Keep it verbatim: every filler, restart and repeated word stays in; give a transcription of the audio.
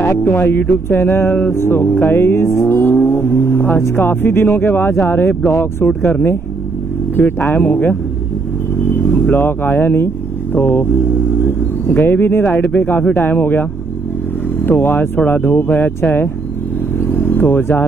Back to my YouTube channel. So guys, आज काफ़ी दिनों के बाद जा रहे हैं ब्लॉग शूट करने, क्योंकि टाइम हो गया, ब्लॉग आया नहीं तो गए भी नहीं राइड पे, काफ़ी टाइम हो गया। तो आज थोड़ा धूप है, अच्छा है, तो जा।